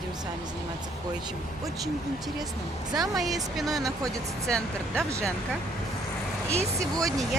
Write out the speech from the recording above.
Будем с вами заниматься кое-чем очень интересным. За моей спиной находится центр Довженко. И сегодня я